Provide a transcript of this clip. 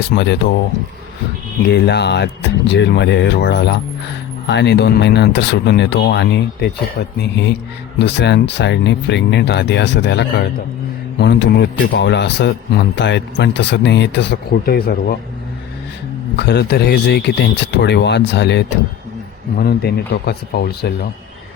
मध्ये तो गेला आत जेलमध्ये येरवडाला आणि 2 महिन्यानंतर सुटून येतो आणि त्याची पत्नी ही दुसऱ्या साईडने प्रेग्नेंट राहते असं त्याला कळतं, म्हणून तो मृत्यू पावला असं म्हणतायत. पण तसं नाही, तसं खोटं आहे सर्व. खरं तर हे जे की त्यांच्यात थोडे वाद झालेत म्हणून त्यांनी टोकाचं पाऊल उचललं.